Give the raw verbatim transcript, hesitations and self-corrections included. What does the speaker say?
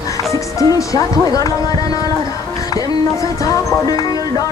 sixteen shot, we go longer than a ladder. Them no fit talk about the real.